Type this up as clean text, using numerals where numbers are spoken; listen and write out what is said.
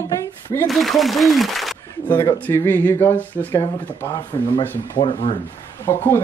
Beef. We can do corned beef. So they got TV here, guys. Let's go have a look at the bathroom, the most important room. Oh, cool.